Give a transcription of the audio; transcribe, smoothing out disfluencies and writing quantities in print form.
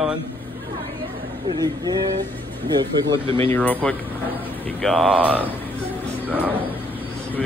Pretty good. Get a quick look at the menu real quick. You got stuff.